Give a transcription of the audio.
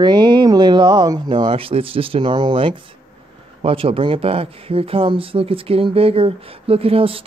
Extremely long. No, actually, it's just a normal length. Watch, I'll bring it back. Here it comes. Look, it's getting bigger. Look at how